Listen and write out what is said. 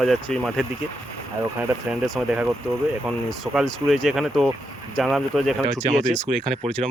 যাচ্ছি ওই মাঠের দিকে, আর ওখানে একটা ফ্রেন্ডের সঙ্গে দেখা করতে হবে। এখন সকাল স্কুল হয়েছে এখানে, তো জানলাম যে এখানে ছুটি আছে। স্কুল এখানে পড়েছিলাম।